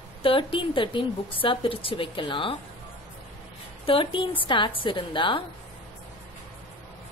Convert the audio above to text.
13 13 புக்ஸாக பிரித்து வைக்கலாம். 13 ஸ்டாக்ஸ் இருந்தால்.